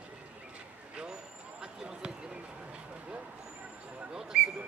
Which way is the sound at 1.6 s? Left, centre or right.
Centre.